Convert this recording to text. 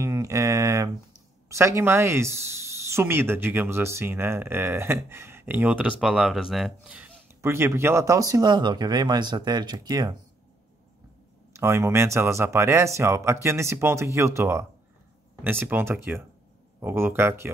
seguem mais sumida, digamos assim, né? Em outras palavras, né? Por quê? Porque ela tá oscilando, ó. Quer ver mais satélite aqui, ó? Ó, em momentos elas aparecem, ó. Aqui nesse ponto aqui que eu tô, ó. Nesse ponto aqui, ó. Vou colocar aqui, ó.